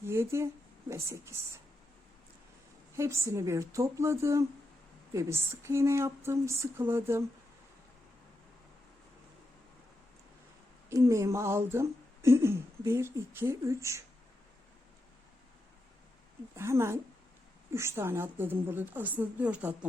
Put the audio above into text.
7 ve 8. Hepsini bir topladım ve bir sık iğne yaptım, sıkıladım. İlmeğimi aldım. 1, 2, 3. Hemen 3 tane atladım burada. Aslında 4 atladım.